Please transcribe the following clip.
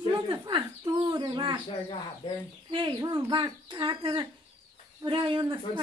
Muita fartura lá. Chegava bem. Feijão, batata, braiando as.